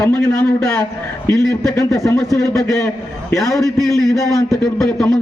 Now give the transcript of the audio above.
ತಮಗೆ ನಾನು ಕೂಡ ಇಲ್ಲಿ ಇರ್ತಕ್ಕಂಥ ಸಮಸ್ಯೆಗಳ ಬಗ್ಗೆ ಯಾವ ರೀತಿ ಇಲ್ಲಿ ಇದಾವ ಅಂತಕ್ಕಂಥ ಬಗ್ಗೆ ತಮ್ಮ.